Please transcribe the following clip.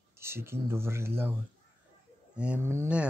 Τισ' εκείν' το βρελάουε. Εμνέα.